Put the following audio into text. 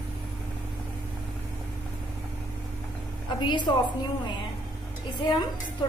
अभी ये सॉफ्ट नहीं हुए हैं, इसे हम थोड़ा।